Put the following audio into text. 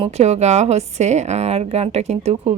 মুখেও গাওয়া হচ্ছে। আর গানটা কিন্তু খুব।